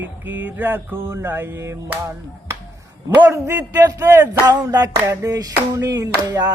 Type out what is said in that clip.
কি রাখো নাই মান? মসজিদেতে যাও না কেন শুনিলে।